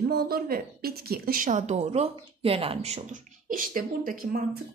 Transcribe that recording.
Olur ve bitki ışığa doğru yönelmiş olur. İşte buradaki mantık.